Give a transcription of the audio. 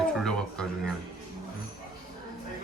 졸려갖고 아주 그냥. 응?